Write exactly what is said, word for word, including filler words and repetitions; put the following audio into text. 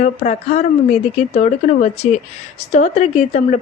ప్రాకారము మీదికి తోడుకుని వచ్చి స్తోత్ర గీతములు.